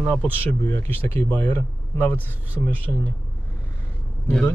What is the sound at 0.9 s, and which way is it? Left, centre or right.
Speech, left.